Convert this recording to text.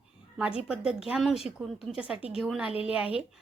माझी पद्धत घ्या मग शिकून, तुमच्यासाठी घेऊन आलेली आहे.